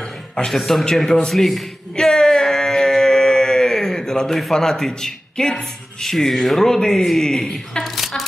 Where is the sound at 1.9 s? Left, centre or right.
Centre.